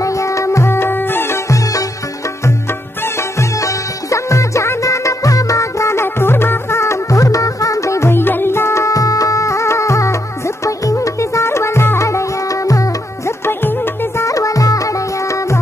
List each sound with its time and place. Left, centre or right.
0.0 s music: left
1.5 s music: left
3.2 s music: left
13.5 s music: left
14.2 s music: left